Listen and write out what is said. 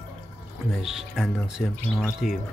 Mas andam sempre no ativo.